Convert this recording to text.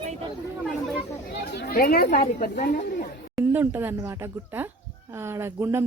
కింద ఉంటుంది అన్నమాట గుట్ట. ఆడ గుండం.